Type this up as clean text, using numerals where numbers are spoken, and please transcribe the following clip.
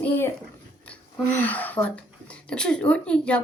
І ах, вот. Так що сьогодні я.